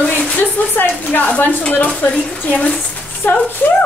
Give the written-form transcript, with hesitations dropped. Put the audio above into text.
It just looks like we got a bunch of little footy pajamas. So cute.